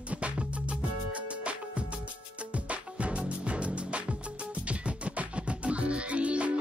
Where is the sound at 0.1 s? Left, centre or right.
Right.